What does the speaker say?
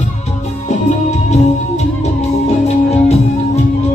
(no speech)